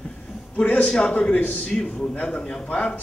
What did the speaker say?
Por esse ato agressivo, né, da minha parte,